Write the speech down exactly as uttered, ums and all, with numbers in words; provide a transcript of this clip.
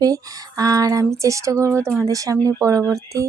আর আমি চেষ্টা করব তোমাদের সামনে পরবর্তী।